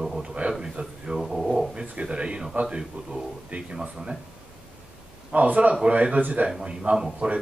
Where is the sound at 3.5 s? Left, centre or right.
Right.